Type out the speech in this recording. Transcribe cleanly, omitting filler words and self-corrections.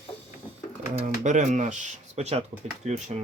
Беремо наш, спочатку підключимо.